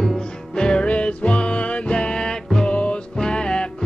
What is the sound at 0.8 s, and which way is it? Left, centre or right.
Music, left.